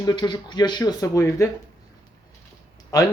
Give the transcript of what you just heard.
Çocuk yaşıyorsa bu evde.